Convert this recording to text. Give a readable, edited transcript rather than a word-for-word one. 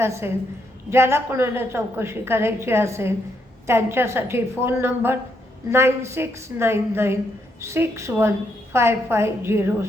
असेल, ज्याला कोणाला चौकशी करायची असेल त्यांच्यासाठी फोन नंबर 969961550.